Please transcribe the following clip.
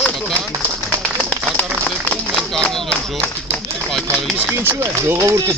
Աշխատանք, հակառակ դեպքում մենք կանգնելու ենք ժողովրդի կողքին, պայքարելու ենք։ Իսկ ինչու է ժողովուրդը։